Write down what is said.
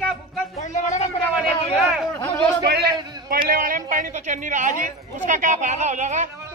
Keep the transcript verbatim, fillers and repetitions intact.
पढ़ने वाले में पढ़ने वाले में पानी तो चल नहीं रहा जी, उसका क्या फायदा हो जाएगा?